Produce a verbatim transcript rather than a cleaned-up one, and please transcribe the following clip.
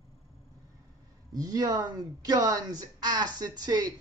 Young Guns acetate.